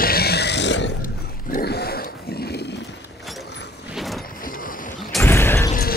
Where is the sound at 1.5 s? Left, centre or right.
Left.